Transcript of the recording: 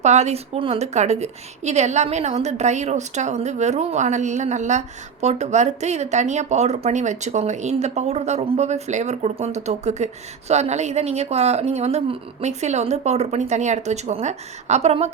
பாதி ஸ்பூன் வந்து கடுகு. இது எல்லாமே நான் வந்து ட்ரை ரோஸ்ட்டாக வந்து வெறும் வாணலியில் நல்லா போட்டு வறுத்து இதை தனியாக பவுட்ரு பண்ணி வச்சுக்கோங்க. இந்த பவுட்ரு தான் ரொம்பவே ஃப்ளேவர் கொடுக்கும் இந்த தொக்குக்கு. ஸோ அதனால் இதை நீங்கள் வந்து மிக்சியில் வந்து பவுட்ரு பண்ணி தனியாக எடுத்து வச்சுக்கோங்க. அப்புறமா.